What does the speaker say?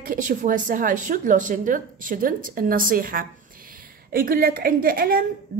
شوفوا هسه هاي should لو shouldn't النصيحة. يقول لك عنده ألم.